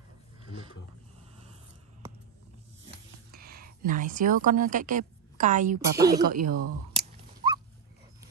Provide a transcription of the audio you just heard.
Nice yo kon ngekek kayu bapak kok yo.